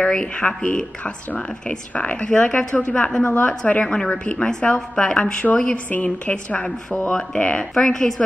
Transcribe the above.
Very happy customer of Casetify. I feel like I've talked about them a lot, so I don't want to repeat myself, but I'm sure you've seen Casetify before. Their phone case